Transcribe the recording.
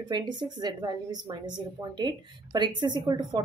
26, z value is minus 0.8. For x is equal to